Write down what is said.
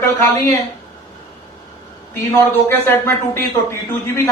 खाली है, 3 और 2 के सेट में टूटी तो T2G भी।